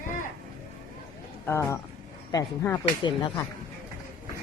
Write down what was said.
85%แล้วค่ะ